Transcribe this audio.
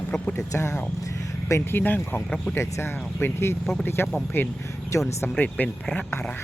พระพุทธเจ้า เป็นที่นั่งของพระพุทธเจ้า เป็นที่พระพุทธเจ้าบำเพ็ญจนสำเร็จเป็นพระอร